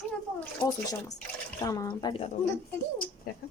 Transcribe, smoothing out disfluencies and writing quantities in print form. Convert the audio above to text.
Olsun, bir şey olmaz. Tamam. Ver bir daha doldurayım. Bir dakika.